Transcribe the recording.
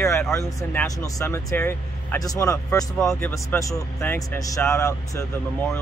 Here at Arlington National Cemetery. I just want to first of all give a special thanks and shout out to the Memorial.